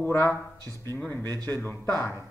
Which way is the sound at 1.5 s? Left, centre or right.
Left.